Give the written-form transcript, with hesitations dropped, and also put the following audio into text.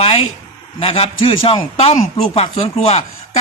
ว้นะครับ ชื่อช่องต้อมปลูกผักสวนครัว